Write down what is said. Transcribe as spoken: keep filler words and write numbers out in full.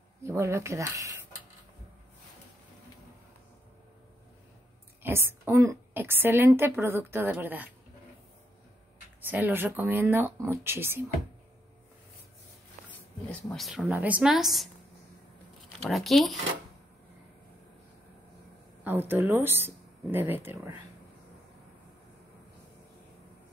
Y vuelve a quedar. Es un excelente producto de verdad. Se los recomiendo muchísimo. Les muestro una vez más. Por aquí, Autoluz de Betterware.